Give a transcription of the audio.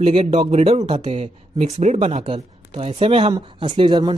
Duplicate dog breeder उठाते हैं mix breed बनाकर। तो ऐसे में हम असली जर्मन।